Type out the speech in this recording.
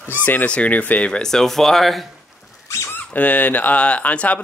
Santa's her new favorite so far. And then on top of